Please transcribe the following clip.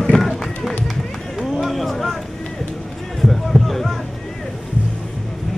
Все, я йду.